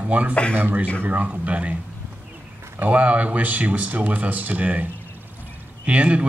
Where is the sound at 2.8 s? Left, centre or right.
Right.